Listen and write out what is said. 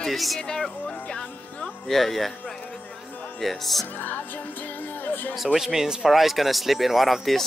This. We get our own camp, no? Yeah. Private one. Yes. So which means Farah is gonna sleep in one of these.